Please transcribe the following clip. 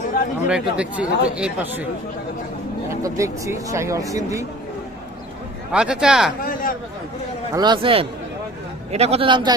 আমরা একটু দেখছি, এই যে এই পাশে একটা দেখছি শাহিওয়াল সিন্ধি। আচ্ছা আচ্ছা, ভালো আছেন? এটা কত দাম?